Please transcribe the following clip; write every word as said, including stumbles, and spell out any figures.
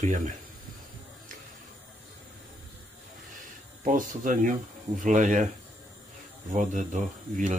Po ostudzeniu wleję wodę do wilka.